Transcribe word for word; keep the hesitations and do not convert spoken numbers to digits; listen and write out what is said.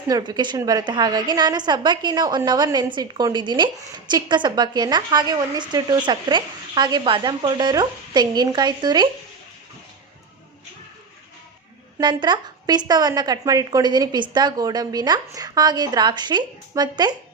Notification ಬರುತ್ತೆ. ಹಾಗಾಗಿ ನಾನು ಸಬ್ಬಕ್ಕಿನ ಒನ್ ಅವರ್ ನೆನೆಸಿಟ್ಕೊಂಡಿದ್ದೀನಿ, ಚಿಕ್ಕ ಸಬ್ಬಕ್ಕಿಯನ್ನು. ಹಾಗೆ ಒಂದಿಷ್ಟು ಟು ಸಕ್ಕರೆ, ಹಾಗೆ ಬಾದಾಮ್ ಪೌಡರು, ತೆಂಗಿನಕಾಯಿ ತುರಿ, ನಂತರ ಪಿಸ್ತಾವನ್ನು ಕಟ್ ಮಾಡಿ ಇಟ್ಕೊಂಡಿದ್ದೀನಿ, ಪಿಸ್ತಾ, ಗೋಡಂಬಿನ, ಹಾಗೆ ದ್ರಾಕ್ಷಿ ಮತ್ತು.